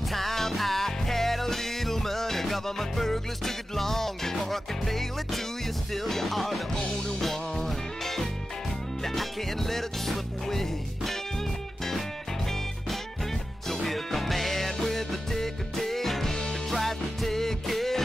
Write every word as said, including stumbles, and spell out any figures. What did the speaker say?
Time I had a little money, government burglars took it long before I could mail it to you. Still, you are the only one. Now I can't let it slip away. So if the man with the ticker tape tries to take it.